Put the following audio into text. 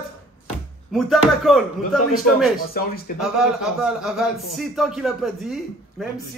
Moutar la colle, moutar l'ishtamesh. C'est enregistré. Aval, si tant qu'il n'a pas dit, même si.